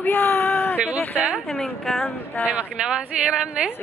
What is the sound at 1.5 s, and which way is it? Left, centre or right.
Speech, centre.